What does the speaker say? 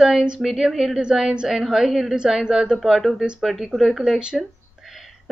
Designs, medium heel designs and high heel designs are the part of this particular collection.